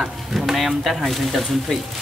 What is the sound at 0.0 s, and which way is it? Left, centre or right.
Speech, centre.